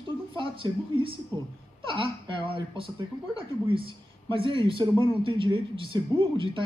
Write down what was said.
Todo um fato, isso é burrice, pô. Tá, eu posso até concordar que é burrice. Mas e aí, o ser humano não tem direito de ser burro, de estar